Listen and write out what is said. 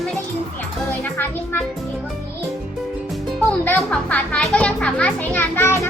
ไม่ได้ยินเสียงเลยนะคะ นิ่มมากจริงๆรุ่นนี้ ปุ่มเดิมของฝาท้ายก็ยังสามารถใช้งานได้นะ